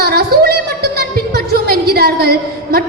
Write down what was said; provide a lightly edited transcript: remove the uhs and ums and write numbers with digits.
ரசூலை மட்டும்தான் பின்பற்றுவோம் என்கிறார்கள்.